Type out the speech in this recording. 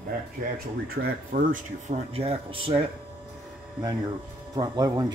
Back jacks will retract first, your front jack will set, and then your front leveling